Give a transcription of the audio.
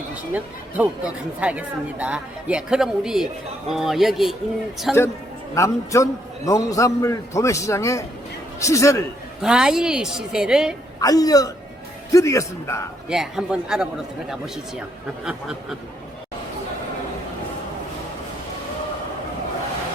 주시면 더욱더 감사하겠습니다. 예, 그럼 우리 여기 인천 전 남촌 농산물 도매시장의 시세를 과일 시세를 알려드리겠습니다. 예, 한번 알아보러 들어가 보시지요.